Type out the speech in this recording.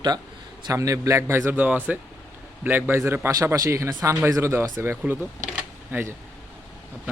সামনে black visor দেওয়া আছে। ব্ল্যাক ভাইজারের পাশাপাশি এখানে সান ভাইজারও দেওয়া আছে। ভাই, খুলো তো। এই যে।